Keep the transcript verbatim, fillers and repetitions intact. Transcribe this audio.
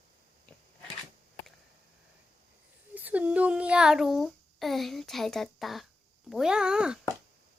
순둥이 하루. 에휴, 잘 잤다. 뭐야?